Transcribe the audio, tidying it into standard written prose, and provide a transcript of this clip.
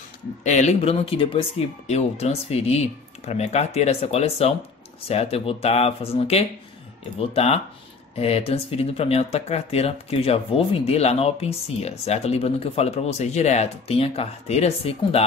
Lembrando que depois que eu transferir para minha carteira essa coleção, certo? Eu vou estar fazendo o quê? Eu vou estar transferindo para minha outra carteira, porque eu já vou vender lá na OpenSea, certo? Lembrando que eu falei para vocês direto, tem a carteira secundária.